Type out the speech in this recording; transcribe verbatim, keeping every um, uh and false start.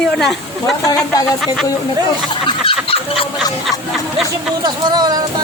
Tuyo na. Wala talagang tagas kay tuyo na to. Yung butas mo na, wala na tayo.